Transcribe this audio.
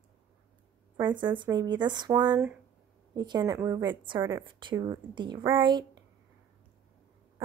For instance, maybe this one, you can move it sort of to the right.